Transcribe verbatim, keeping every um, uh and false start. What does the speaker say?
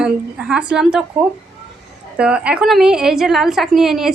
হাসলাম তো খুব। তো এখন আমি এই যে লাল শাক নিয়ে নিয়েছি।